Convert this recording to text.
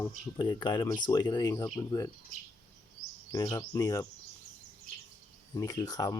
ไปไกลๆแล้วมันสวยแค่นั้นเองครับเพื่อนๆเห็นไหมครับนี่ครับ อันนี้คือค้ำ